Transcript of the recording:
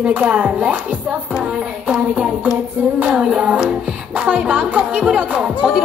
지나갈래? You're so fine. Gotta gotta get to know ya. 저희 마음껏 끼부려줘. 어디로?